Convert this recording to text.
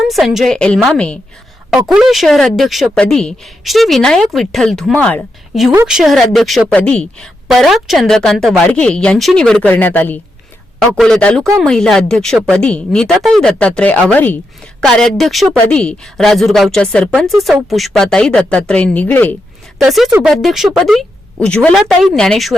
संजय एलमामे, अकोले शहराध्यक्षपदी श्री विनायक विठ्ठल धुमाळ, युवक शहराध्यक्षपदी पराग चंद्रकांत वाडगे यांची निवड करण्यात आली. अकोले तालुका महिला अध्यक्षपदी नीताताई दत्तात्रय आवारी, कार्याध्यक्षपदी राजूरगावच्या सरपंच सौ पुष्पाताई दत्तात्रय निगळे, तसेच उपाध्यक्षपदी उज्ज्वलाताई ज्ञानेश्वर.